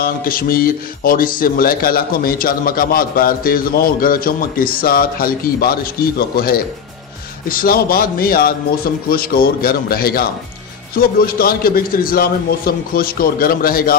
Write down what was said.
कश्मीर और इससे मुलहिका इलाकों में चंद मकामात पर तेज़ हवाओं और गरज चमक के साथ हल्की बारिश की तवक्को है। इस्लामाबाद में आज मौसम खुश्क और गर्म रहेगा। सूबा बलोचिस्तान के बेशतर अज़ला में मौसम खुश्क और गर्म रहेगा।